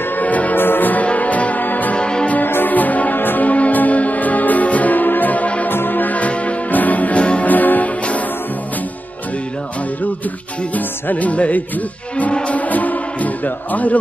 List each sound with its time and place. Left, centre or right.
0.2 s music: left
0.6 s church bell: left
1.0 s music: left
2.0 s music: left
2.4 s music: left
3.2 s music: left
3.4 s music: left
5.7 s music: left
6.1 s music: left
7.4 s music: left
10.7 s music: left